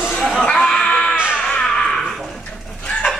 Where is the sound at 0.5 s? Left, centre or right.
Centre.